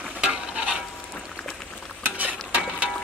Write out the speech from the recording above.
(no speech)